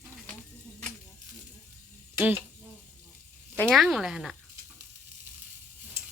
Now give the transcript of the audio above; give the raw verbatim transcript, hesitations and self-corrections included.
อืม ไปยังเลยหั่นน่ะ.